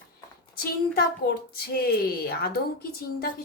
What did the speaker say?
চিন্তা করছে, আদৌ কি চিন্তা?